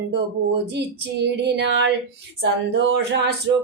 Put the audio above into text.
പൂജിച്ചിടിനാൾ. സന്തോഷാശ്രു.